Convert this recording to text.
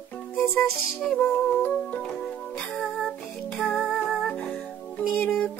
目指しを食べた。ミルク。